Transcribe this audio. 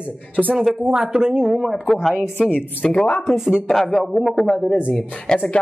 Se você não vê curvatura nenhuma, é porque o raio é infinito. Você tem que ir lá para o infinito para ver alguma curvaturazinha. Essa aqui é